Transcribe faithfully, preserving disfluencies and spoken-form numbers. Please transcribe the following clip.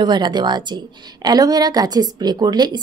Aloe vera দেওয়া আছে। Aloe vera গাছে স্প্রে করলে।